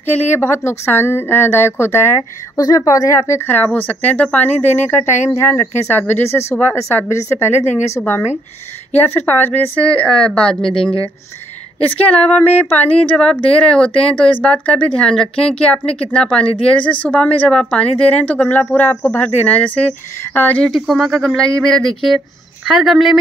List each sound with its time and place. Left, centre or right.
0.0 s speech: left
2.5 s speech: left
3.3 s speech: left
3.5 s a woman's voice: left
4.6 s speech: left
9.8 s a woman's voice: centre
12.0 s a woman's voice: left
20.8 s a woman's voice: centre
22.7 s speech: centre